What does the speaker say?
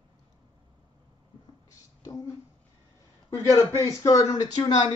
We've got a base card number 299.